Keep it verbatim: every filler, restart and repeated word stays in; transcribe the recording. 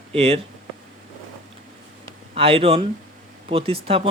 এর আয়রন প্রতিস্থাপন।